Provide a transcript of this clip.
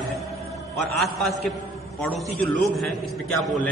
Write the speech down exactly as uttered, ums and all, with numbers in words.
है और आसपास के पड़ोसी जो लोग हैं इस पे क्या बोल रहे हैं।